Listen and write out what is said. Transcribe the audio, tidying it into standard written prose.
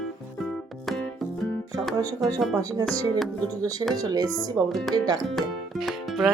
সকাল সকাল সব বাসি কাজ সেরে পুজো টুজো সেরে চলে এসেছি বাবুদেরকে ডাকতে।